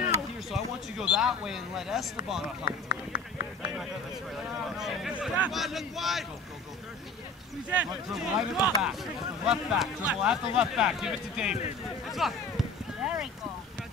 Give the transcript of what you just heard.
Here, so I want you to go that way and let Esteban come through. Look wide, look wide. Go, go, go. Dribble right at the back. At the left back. Dribble at the left back. Give it to David. Very cool.